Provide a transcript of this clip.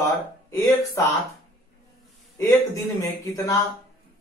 एक साथ एक दिन में कितना।